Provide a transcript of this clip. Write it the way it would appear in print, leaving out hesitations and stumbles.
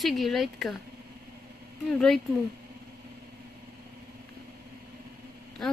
Sige, right ka. Right mo.